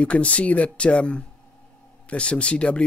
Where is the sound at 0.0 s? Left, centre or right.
Left.